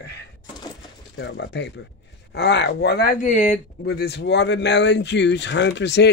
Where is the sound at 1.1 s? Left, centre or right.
Left.